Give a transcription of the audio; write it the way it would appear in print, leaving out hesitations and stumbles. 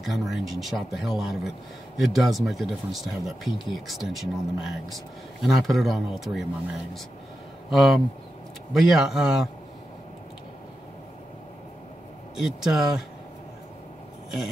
Gun range and shot the hell out of it. It does make a difference to have that pinky extension on the mags. And I put it on all three of my mags. But yeah,